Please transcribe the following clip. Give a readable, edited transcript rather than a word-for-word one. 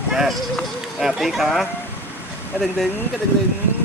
อ่ะตีขา กระดึงดึงกระดึงดึง